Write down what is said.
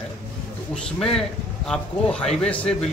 तो उसमें आपको हाईवे से।